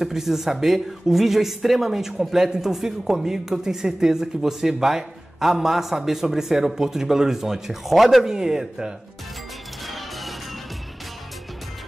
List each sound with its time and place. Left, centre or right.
0.0 s speech: centre
9.8 s music: centre